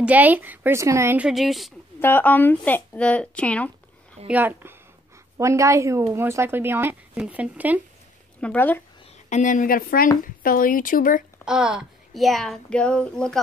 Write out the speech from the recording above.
Today, we're just going to introduce the channel. We got one guy who will most likely be on it, and Fintan, my brother. And then we got a friend, fellow YouTuber. Yeah, go look up.